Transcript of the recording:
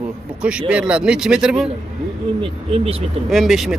Bu qo'shib beriladi. Necha metr bu? Bu 10 metr, 15 metr. 15 metr.